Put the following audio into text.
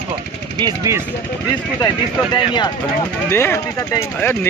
20 20 20 কোথায়? 20 তো দেয়নি আর। দে। 20 আর দেয়নি।